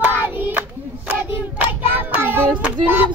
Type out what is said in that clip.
সেদিন থেকে। বেশ জিনিস।